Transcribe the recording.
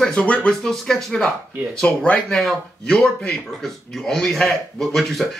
So we're still sketching it out. Yeah. So right now, your paper, because you only had what you said.